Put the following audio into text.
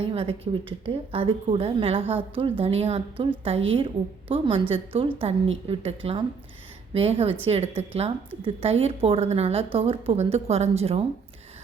வதக்கி விட்டுட்டு அது கூட மிளகாத்தூள், தனியாத்தூள், தயிர், உப்பு, மஞ்சத்தூள், தண்ணி விட்டுக்கலாம். வேக வச்சு எடுத்துக்கலாம். இது தயிர் போடுறதுனால துவர்ப்பு வந்து குறைஞ்சிரும்.